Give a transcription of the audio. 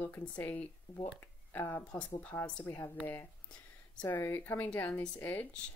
Look and see what possible paths do we have there. So coming down this edge,